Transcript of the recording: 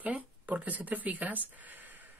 ¿Ok? Porque si te fijas,